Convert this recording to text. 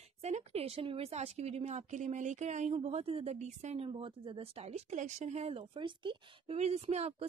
Zainab creation. Viewers, आज की video में आपके लिए मैं लेकर आई हूँ बहुत ही ज़्यादा डिसेंट और बहुत ही ज़्यादा स्टाइलिश कलेक्शन है लोफर्स की। व्यूअर्स, इसमें आपको